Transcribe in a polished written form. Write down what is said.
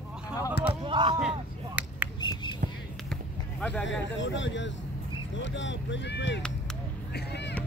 My bad, guys. Slow down, guys. Slow down. Play your place.